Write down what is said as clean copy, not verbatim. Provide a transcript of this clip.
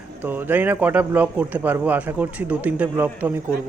তো জানি না কটা ব্লগ করতে পারবো, আশা করছি 2-3টে ব্লগ তো আমি করবো।